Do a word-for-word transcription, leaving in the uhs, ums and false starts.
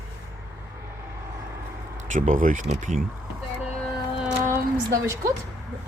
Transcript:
Trzeba wejść na PIN. Tadam! Znałeś kod?